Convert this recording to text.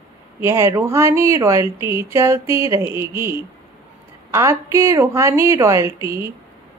यह रूहानी रॉयल्टी चलती रहेगी। आपके रूहानी रॉयल्टी।